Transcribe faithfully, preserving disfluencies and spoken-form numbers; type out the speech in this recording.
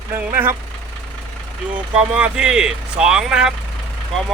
หนึ่งนะครับ อยู่กมที่สองนะครับกม.